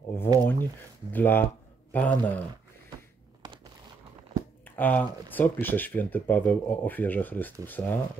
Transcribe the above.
Woń dla Pana. A co pisze święty Paweł o ofierze Chrystusa?